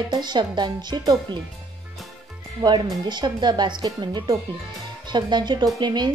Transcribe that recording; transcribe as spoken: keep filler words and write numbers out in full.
तर शब्दांची टोपली. वर्ड म्हणजे शब्द, बास्केट म्हणजे टोपली. शब्दांची टोपली मीन्स.